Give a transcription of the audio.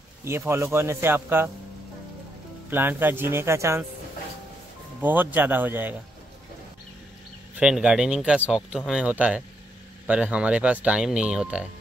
ये फॉलो करने से आपका प्लांट का जीने का चांस बहुत ज़्यादा हो जाएगा। फ्रेंड, गार्डनिंग का शौक़ तो हमें होता है, पर हमारे पास टाइम नहीं होता है।